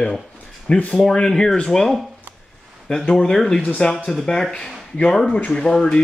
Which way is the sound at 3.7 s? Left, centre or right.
Centre.